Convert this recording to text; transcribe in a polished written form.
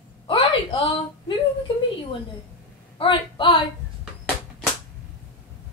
Alright, maybe we can meet you one day. Alright, bye.